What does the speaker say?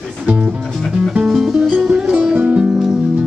(no speech)